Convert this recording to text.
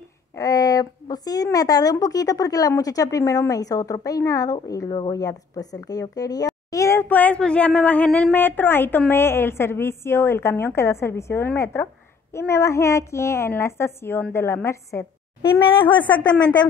Pues sí, me tardé un poquito porque la muchacha primero me hizo otro peinado y luego ya después el que yo quería. Y después pues ya me bajé en el metro, ahí tomé el servicio, el camión que da servicio del metro. Y me bajé aquí en la estación de la Merced. Y me dejó exactamente.